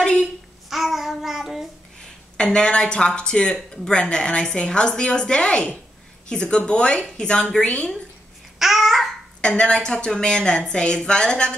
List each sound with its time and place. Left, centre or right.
0.0 s a sound: centre
0.7 s child singing: centre
2.3 s a woman's voice: centre
8.5 s babbling: centre
9.4 s a woman's voice: centre